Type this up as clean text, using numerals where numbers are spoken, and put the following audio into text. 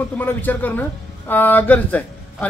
तुम्हाला विचार करणं गरजेचं आहे.